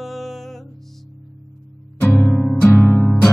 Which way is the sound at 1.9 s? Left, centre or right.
Left.